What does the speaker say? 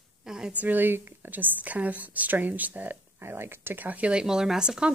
It's really just kind of strange that I like to calculate molar mass of compounds.